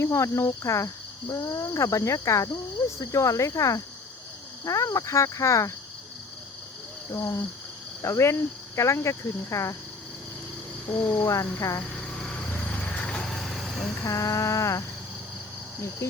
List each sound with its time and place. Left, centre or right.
0.0 s speech: left
7.1 s speech: left
10.8 s speech: left
11.2 s speech: left
11.9 s a sound: centre
12.5 s vehicle: left
13.3 s vehicle: centre
14.0 s speech: left